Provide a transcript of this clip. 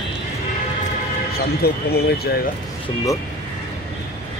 সান্ধ্য ভ্রমণের জায়গা, সুন্দর।